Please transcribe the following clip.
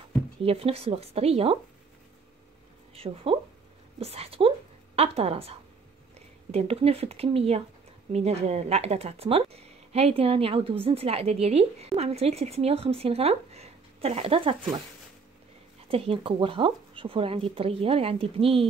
هي في نفس الوقت طرية، شوفوا بصح تكون قابطه راسها. إذا دوك نرفد كمية من العقدة تاع التمر. هايدي راني عاود وزنت العقدة ديالي، عملت غير 350 غرام تاع العقدة تاع التمر، حتى هي نكورها. شوفوا راه عندي طرية، راه عندي بنين.